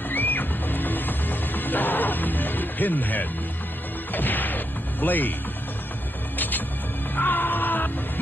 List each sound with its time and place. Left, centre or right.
0.1 s music: left
4.1 s smash: left
6.3 s music: left